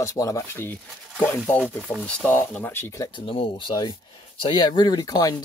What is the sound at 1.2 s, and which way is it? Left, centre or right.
Speech, centre.